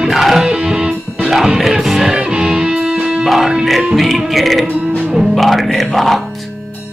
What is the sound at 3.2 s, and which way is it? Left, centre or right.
A man's voice, centre.